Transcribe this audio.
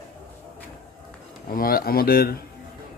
আমাদের।